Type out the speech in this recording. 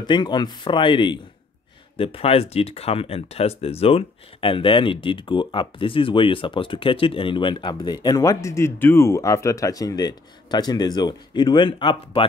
I think on Friday, the price did come and test the zone, and then it did go up. This is where you're supposed to catch it, and it went up there. And what did it do after touching the zone? It went up, but